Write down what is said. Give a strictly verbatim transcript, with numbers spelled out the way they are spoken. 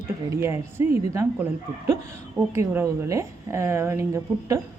Ready ஆயிடுச்சு. இதுதான் குழல் புட்டு. ஓகே உறவுகளே, நீங்கள் புட்டை.